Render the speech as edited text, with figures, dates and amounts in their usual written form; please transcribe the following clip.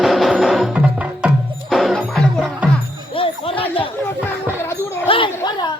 மாலை போடுவாங்க. ஏய், போடுறாங்க. அது கூட. ஏய், போடுறா.